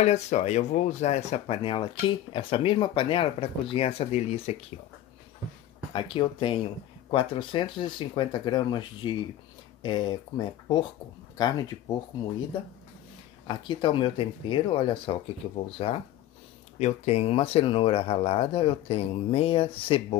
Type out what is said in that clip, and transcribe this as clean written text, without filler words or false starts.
Olha só, eu vou usar essa panela aqui, essa mesma panela para cozinhar essa delícia aqui, ó. Aqui eu tenho 450 gramas de porco, carne de porco moída. Aqui tá o meu tempero, olha só o que que eu vou usar. Eu tenho uma cenoura ralada, eu tenho meia cebola.